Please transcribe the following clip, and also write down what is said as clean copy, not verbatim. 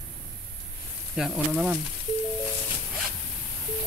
Yan, una naman.